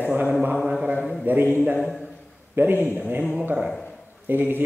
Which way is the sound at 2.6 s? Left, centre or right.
Right.